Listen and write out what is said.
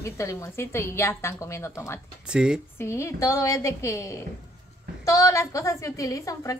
Poquito limoncito y ya están comiendo tomate. Sí. Sí, todo es de que todas las cosas se utilizan prácticamente.